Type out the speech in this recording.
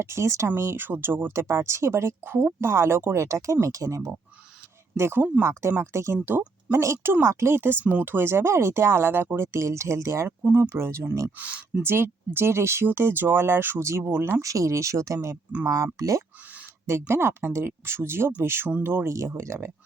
At least আমি সহ্য করতে পারছি। এবারে খুব ভালো করে এটাকে মেখে নেব। দেখুন মাখতে মাখতে কিন্তু মানে একটু মাখলে এতে স্মুথ হয়ে যাবে, আর এতে আলাদা করে তেল ঠেল দেওয়ার কোনো প্রয়োজন নেই। যে যে রেশিওতে জল আর সুজি বললাম সেই রেশিওতে মাপলে দেখবেন আপনাদের সুজিও বেশ সুন্দর ইয়ে হয়ে যাবে।